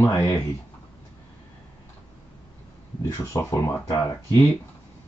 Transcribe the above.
R. Deixa eu só formatar aqui.